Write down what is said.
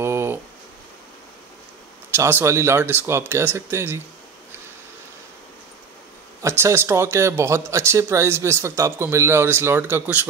Chance वाली लाट इसको आप कह सकते हैं जी। अच्छा स्टॉक है, बहुत अच्छे प्राइस पे इस वक्त आपको मिल रहा है और इस लॉट का कुछ।